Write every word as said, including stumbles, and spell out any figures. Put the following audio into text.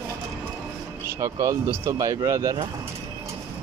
সকল দোস্ত ভাই ব্রাদাররা।